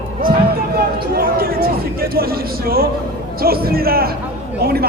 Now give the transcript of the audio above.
잠깐만 구호 함께 외칠 수 있게 도와주십시오. 좋습니다. 어머니.